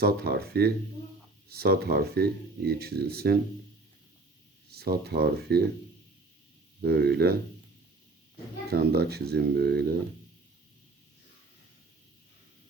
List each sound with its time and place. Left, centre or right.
0.0 s speech: right
4.7 s speech: right
6.8 s speech: right
8.7 s speech: right